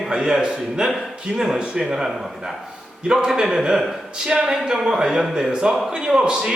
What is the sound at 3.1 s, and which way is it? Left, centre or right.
A man's voice, centre.